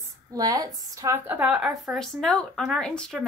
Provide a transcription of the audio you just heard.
Let's talk about our first note on our instrument.